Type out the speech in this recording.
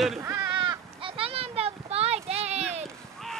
Ah, come on, fighting.